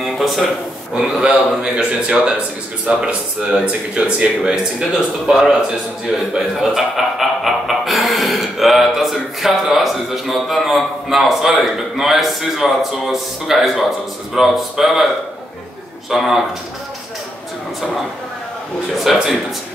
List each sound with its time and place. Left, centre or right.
0.0 s a sound: centre
1.2 s a man's voice: centre
5.2 s speech: centre
16.1 s speech: centre
19.1 s speech: centre